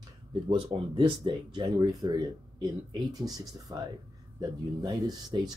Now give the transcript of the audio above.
It was on this day, January 30th, in 1865, that the United States